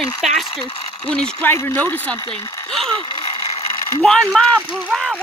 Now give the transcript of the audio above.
And faster when his driver noticed something. 1 mile per hour!